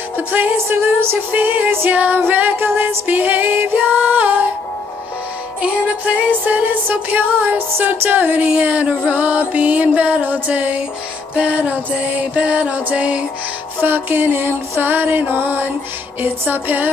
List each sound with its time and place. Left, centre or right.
0.3 s music: right
5.6 s music: centre
6.4 s music: right
13.7 s music: right